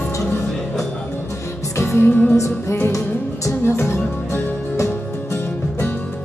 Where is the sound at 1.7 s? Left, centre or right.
Left.